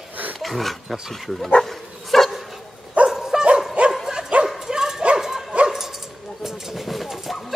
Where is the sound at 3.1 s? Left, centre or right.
Centre.